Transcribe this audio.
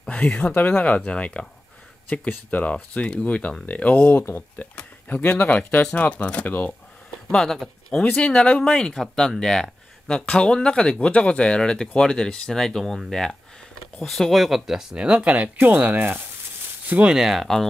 夕飯食べながらじゃないか。チェックしてたら普通に動いたんで、おーと思って。100円だから期待してなかったんですけど、まあなんかお店に並ぶ前に買ったんで、なんかカゴの中でごちゃごちゃやられて壊れたりしてないと思うんで、そこは良かったですね。なんかね、今日のね、すごいね、